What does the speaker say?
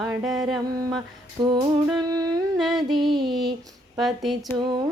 ఆడరమ్మ కూడున్నది పతి.